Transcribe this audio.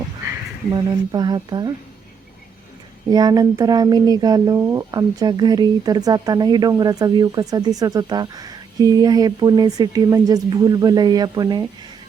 म्हणून पाहता. यानंतर आम्ही निघालो आमच्या घरी. तर जातानाही डोंगराचा व्ह्यू कसा दिसत होता. ही आहे पुणे सिटी, म्हणजेच भूलभुलैया पुणे.